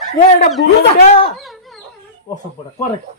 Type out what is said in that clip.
এ এটা বুড়ো অসভ্যটা করে।